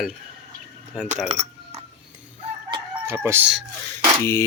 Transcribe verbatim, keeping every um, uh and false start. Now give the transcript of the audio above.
Santal. Tapos, i